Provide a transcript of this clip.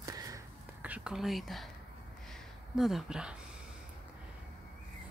Także kolejne. No dobra.